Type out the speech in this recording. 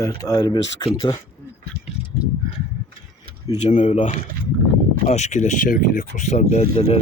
Dert, ayrı bir sıkıntı. Yüce Mevla aşk ile şevk ile kutsal beldeler.